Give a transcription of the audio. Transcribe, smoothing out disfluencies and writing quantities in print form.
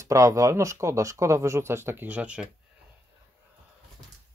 Sprawy, ale no szkoda, szkoda wyrzucać takich rzeczy.